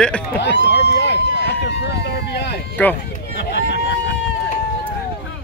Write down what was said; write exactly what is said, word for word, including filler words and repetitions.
Nice R B I. That's their first R B I. Go.